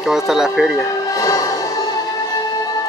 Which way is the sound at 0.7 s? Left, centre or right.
Left.